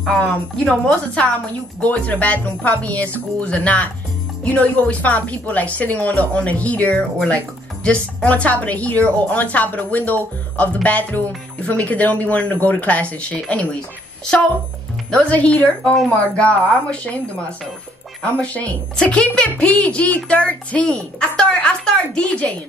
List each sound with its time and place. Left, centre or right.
0.0 s speech: centre
15.0 s speech: left
18.2 s speech: left